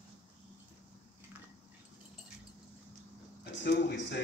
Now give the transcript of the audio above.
עצור ריסי.